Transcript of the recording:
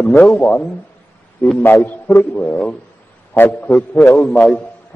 No one in my spirit world has curtailed my